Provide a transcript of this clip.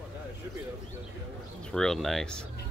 It's real nice.